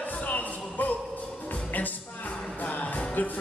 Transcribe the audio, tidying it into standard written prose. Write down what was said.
Songs were both inspired by good.